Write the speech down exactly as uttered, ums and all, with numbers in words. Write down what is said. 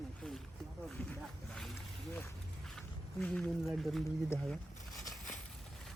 Light ধরুন, দেখা যায়।